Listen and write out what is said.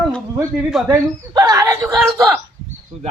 લોહી પીવી બધાયનું. પણ આને શું કરું તો? તું.